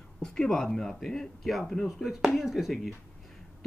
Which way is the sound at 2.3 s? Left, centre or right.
Centre.